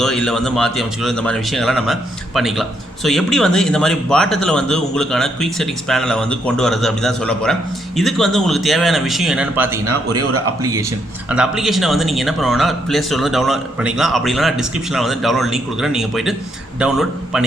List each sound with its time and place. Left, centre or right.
0.0 s a man's voice: centre
9.8 s speech: right
10.6 s a man's voice: centre